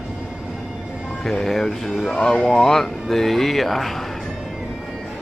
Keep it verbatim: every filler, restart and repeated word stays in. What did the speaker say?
Okay, I want the. Uh,